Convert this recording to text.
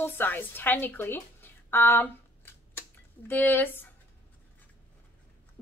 Size technically. This